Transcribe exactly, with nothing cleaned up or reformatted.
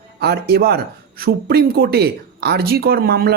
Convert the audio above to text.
আর এবার সুপ্রিম কোর্টে আরজিকর মামলা।